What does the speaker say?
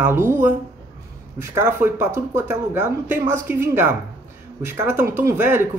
Lua. Os caras foram pra tudo quanto é lugar, não tem mais o que vingar, mano. Os caras tão tão velhos que o